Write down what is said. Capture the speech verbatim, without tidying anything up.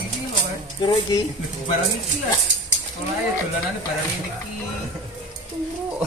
Iki lho, Mas. Turu iki. Barang iki lah. Soalnya dolanane barang ini iki. Turu.